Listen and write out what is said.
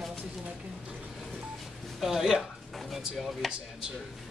Yeah, and that's the obvious answer.